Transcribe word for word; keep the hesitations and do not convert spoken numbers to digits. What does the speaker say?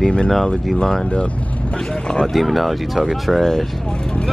Demonology lined up. Oh, Demonology talking trash.